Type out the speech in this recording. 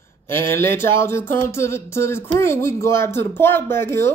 And let y'all just come to this crib. We can go out to the park back here.